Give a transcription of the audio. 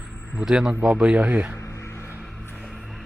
Будинок Баби Яги.